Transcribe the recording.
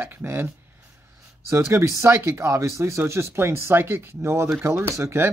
Man. So it's going to be psychic, obviously. So it's just plain psychic, no other colors, okay.